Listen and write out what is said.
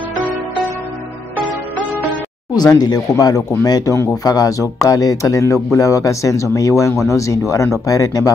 UZandile Khumalo Gumede ongufakazi wokuqala ecaleni lokubulawa kaSenzo Meyiwa engunozinti we-Orlando Pirates.